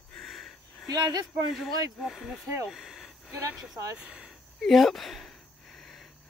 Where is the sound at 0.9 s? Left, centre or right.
Right.